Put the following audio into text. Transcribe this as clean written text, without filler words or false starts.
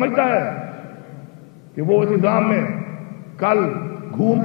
समझता है कि वो इस निज़ाम में कल घूम।